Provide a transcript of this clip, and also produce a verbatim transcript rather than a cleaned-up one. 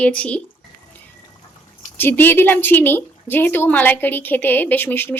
দিয়েছি। দিয়ে দিলাম চিনি, যেহেতু মালাইকারি খেতে বেশ মিষ্টি।